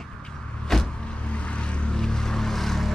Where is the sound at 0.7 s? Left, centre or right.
Centre.